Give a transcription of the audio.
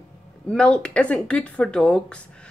Milk isn't good for dogs.